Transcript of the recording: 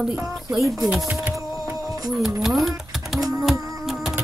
Played this. Wait, what? Oh no.